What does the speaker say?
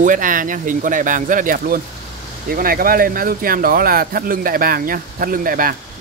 USA nhá, hình con đại bàng rất là đẹp luôn. Thì con này các bác lên mã giúp cho em đó là thắt lưng đại bàng nhá, thắt lưng đại bàng.